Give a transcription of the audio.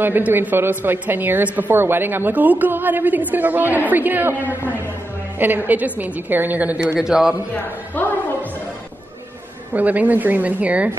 I've been doing photos for like 10 years. Before a wedding, I'm like, oh God, everything's going to go wrong. I'm freaking out. It never kind of goes away. And it just means you care and you're going to do a good job. Yeah. Well, I hope so. We're living the dream in here.